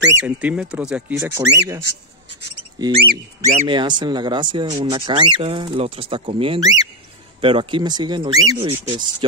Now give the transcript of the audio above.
Centímetros de aquí de con ellas. Y ya me hacen la gracia, una canta, la otra está comiendo, pero aquí me siguen oyendo y pues yo.